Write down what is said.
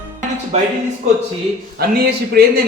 నుంచి బయటికి తీసుకొచ్చి అన్ని చేసి ఇప్పుడు ఏంది?